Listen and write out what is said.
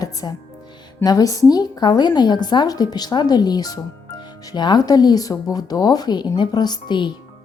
Навесні Калина, як завжди, пішла до лісу. Шлях до лісу був довгий і непростий.